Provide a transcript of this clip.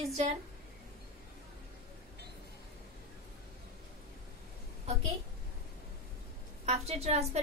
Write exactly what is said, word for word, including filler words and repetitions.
Is done. Okay. After transfer.